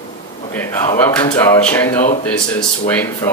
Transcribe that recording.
Okay, welcome to our channel. This is Wayne from